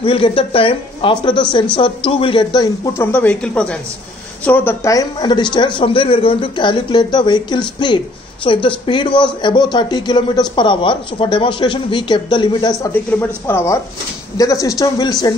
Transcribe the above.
We will get the time after the sensor 2 will get the input from the vehicle presence. So the time and the distance, from there we are going to calculate the vehicle speed. So if the speed was above 30 kilometers per hour, so for demonstration we kept the limit as 30 kilometers per hour, then the system will send